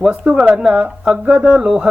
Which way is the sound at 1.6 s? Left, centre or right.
Centre.